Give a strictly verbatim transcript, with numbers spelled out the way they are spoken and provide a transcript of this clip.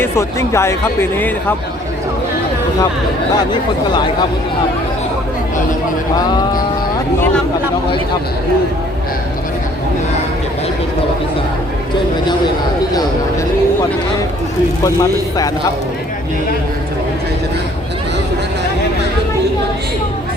สุดยิ่งใหญ่ครับปีนี้นะครับ นะครับด้านนี้คนก็หลายครับครับ ป๊าดน้องครับน้องเอ้ยครับ เก็บไว้เป็นประวัติศาสตร์ช่วงระยะเวลาที่ยาวนาน วันนี้ คนมาเป็นแสนนะครับ มีงานฉลองชัยชนะท่านท้าวสุรนารีไปจนถึงวันที่